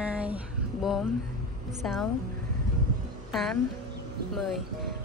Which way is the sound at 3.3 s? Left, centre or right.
Centre.